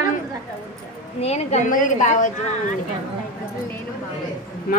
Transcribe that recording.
నేను గమ్మగిరి బావోజు.